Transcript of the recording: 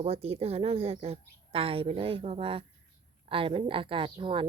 บ่ติดเนาะค่ะเนาะ เทื่อก็ตายไปเลย เพราะว่ามันอากาศร้อน